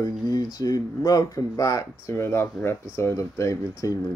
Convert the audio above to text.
YouTube, welcome back to another episode of David Teemer.